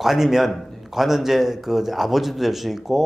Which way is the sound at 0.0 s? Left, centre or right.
Centre.